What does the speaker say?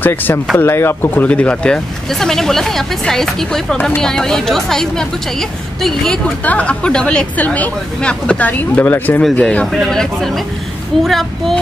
एक sample live आपको खोल के दिखाते हैं। जैसा मैंने बोला था यहाँ पे साइज की कोई प्रॉब्लम नहीं आने वाली है, जो साइज में आपको चाहिए। तो ये कुर्ता आपको डबल एक्सएल में मैं आपको बता रही हूँ, डबल एक्सएल मिल जाएगा। डबल एक्सएल में पूरा आपको।